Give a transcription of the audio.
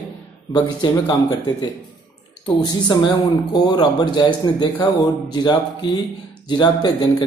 बगीचे में काम करते थे। तो उसी समय उनको रॉबर्ट जायस ने देखा और जिराफ पे अध्ययन।